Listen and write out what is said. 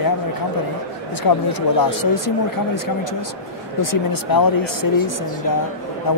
Have in their company is carbon neutral with us. So you'll see more companies coming to us. You'll see municipalities, cities, and